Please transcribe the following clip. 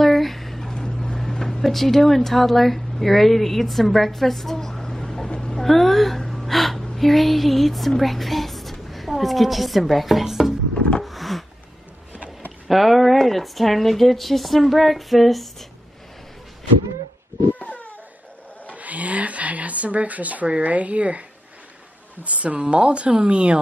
What you doing, toddler? You ready to eat some breakfast? Huh? You ready to eat some breakfast? Let's get you some breakfast. All right, it's time to get you some breakfast. Yep, I got some breakfast for you right here. It's some Malt-O-Meal.